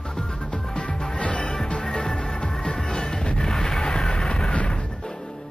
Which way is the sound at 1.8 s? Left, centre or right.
Centre.